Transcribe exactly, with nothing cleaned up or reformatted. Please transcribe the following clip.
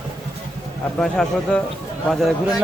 আপনার শাশ্বত বাজারে ঘুরে।